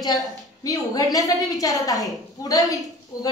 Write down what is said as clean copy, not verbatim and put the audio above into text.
मी उघडण्यासाठी विचारत आहे. पुढं.